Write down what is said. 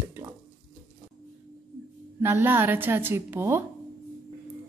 நல்லா அரைச்சாச்சு. இப்போது.